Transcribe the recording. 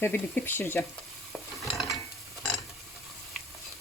Ve birlikte pişireceğim.